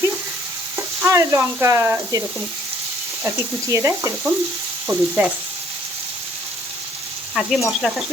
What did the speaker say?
আর লঙ্কা যেরকম আর কি কুচিয়ে দেয় সেরকম হলুদ, ব্যাস। আজকে মশলা টশলা।